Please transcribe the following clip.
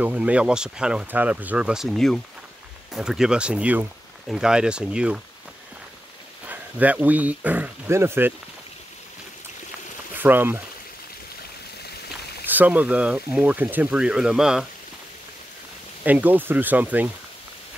And may Allah subhanahu wa ta'ala preserve us in you and forgive us in you and guide us in you, that we benefit from some of the more contemporary ulama and go through something.